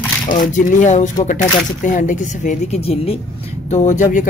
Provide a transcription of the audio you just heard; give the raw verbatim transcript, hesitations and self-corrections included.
और झिल्ली है उसको इकट्ठा कर सकते हैं, अंडे की सफ़ेदी की झिल्ली। तो जब ये।